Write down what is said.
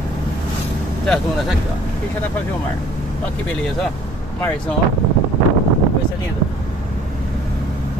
Das dunas aqui, ó. Aqui já dá pra ver o mar. Olha que beleza, ó. Marzão, ó. Coisa linda.